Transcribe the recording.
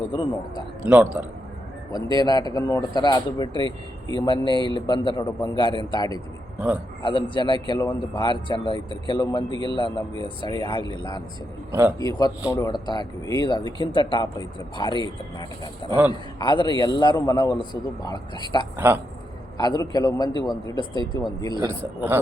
ಹೋದ್ರು ನೋಡ್ತಾರೆ. ನೋಡ್ತಾರೆ. ಒಂದೇ ನಾಟಕ ನೋಡ್ತಾರೆ. ಅದು ಬಿಟ್ಟರೆ ಈಗ ಮೊನ್ನೆ ಇಲ್ಲಿ ಬಂದ ನೋಡು ಬಂಗಾರಿ ಅಂತ ಆಡಿದ್ವಿ. ಅದನ್ನ ಜನ ಕೆಲವೊಂದು ಭಾರಿ ಚಂದ ಐತ್ರಿ, ಕೆಲವು ಮಂದಿಗೆಲ್ಲ ನಮಗೆ ಸರಿ ಆಗಲಿಲ್ಲ ಅನಿಸಿದ್ರು. ಈಗ ಹೊತ್ತು ನೋಡಿ ಹೊಡೆತ ಹಾಕಿವಿ, ಇದು ಅದಕ್ಕಿಂತ ಟಾಪ್ ಐತ್ರಿ, ಭಾರಿ ಐತ್ರಿ ನಾಟಕ ಅಂತಾರೆ. ಆದ್ರೆ ಎಲ್ಲರೂ ಮನವೊಲಿಸೋದು ಭಾಳ ಕಷ್ಟ. ಆದರೂ ಕೆಲವು ಮಂದಿ ಒಂದು ಹಿಡಿಸ್ತೈತಿ, ಒಂದು ಇಲ್ಲ. ಒಬ್ಬ.